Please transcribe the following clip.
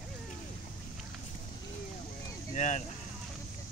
Yan.